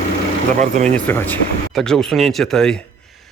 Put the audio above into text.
Za bardzo mnie nie słychać. Także usunięcie tej